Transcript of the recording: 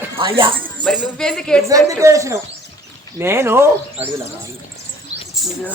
అయ్యా. మరి నువ్వెందుకు ఏడ్చినట్లు? నువ్వెందుకు వేసినావు? నేను అడవిలో.